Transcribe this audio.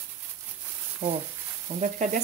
Ó, então vai ficar dessa.